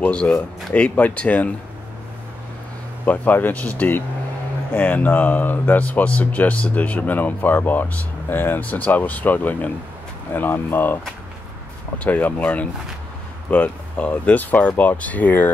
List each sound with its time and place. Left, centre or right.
0.0 s speech: centre
3.1 s speech: left
12.0 s speech: centre